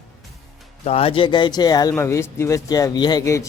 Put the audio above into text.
તો આ જે ગાય છે હાલમાં 20 દિવસ ત્યાં વિહાઈ ગઈ છે.